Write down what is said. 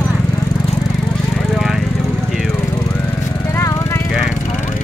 Ngày buổi chiều càng.